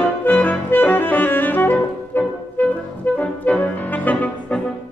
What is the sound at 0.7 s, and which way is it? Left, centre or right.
Music, left.